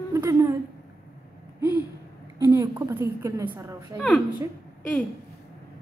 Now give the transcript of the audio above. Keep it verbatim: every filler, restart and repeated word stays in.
ምንድን ነው? እኔ እኮ በትክክል ነው የሰራሁሽ። አይገርምሽም?